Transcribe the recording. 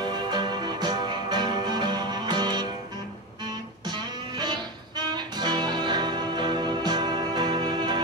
Extra cover.